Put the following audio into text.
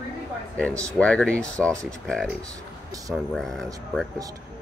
And Swaggerty sausage patties. Sunrise breakfast.